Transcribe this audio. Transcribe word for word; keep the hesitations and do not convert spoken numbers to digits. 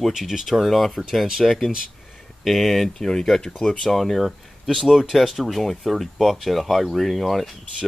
Which you just turn it on for ten seconds, and you know, you got your clips on there. This load tester was only thirty bucks, had a high rating on it. So.